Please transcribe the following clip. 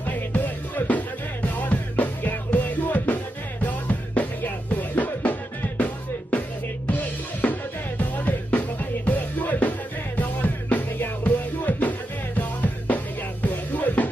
ไม่เห็นด้วย ช่วยคุณแน่นอน อยากรวย ช่วยคุณแน่นอน ถ้าอยากสวย ช่วยคุณแน่นอนดิ ก็เห็นด้วย ช่วยคุณแน่นอนดิ ก็ไม่เห็นด้วย ช่วยคุณแน่นอน ถ้าอยากรวย ช่วยคุณแน่นอน ถ้าอยากสวย ช่วยคุณ